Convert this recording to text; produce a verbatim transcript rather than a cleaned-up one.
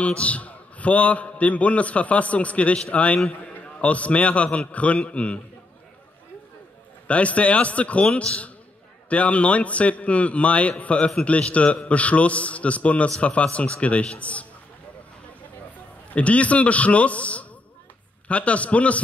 Vor dem Bundesverfassungsgericht ein, aus mehreren Gründen. Da ist der erste Grund der am neunzehnten Mai veröffentlichte Beschluss des Bundesverfassungsgerichts. In diesem Beschluss hat das Bundes